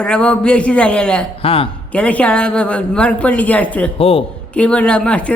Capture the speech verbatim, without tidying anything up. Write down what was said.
रबाव बी S C झालेला. हां. त्याला शाळा मार्क पडली जास्त. हो. ते म्हणला मास्टर.